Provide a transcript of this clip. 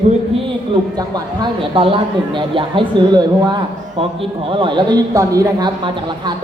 พื้นที่กลุ่มจังหวัดภาคเหนือตอนล่างหนึ่งเนี่ยอยากให้ซื้อเลยเพราะว่าของกินของอร่อยแล้วก็ยิ่งตอนนี้นะครับ มาจากราคา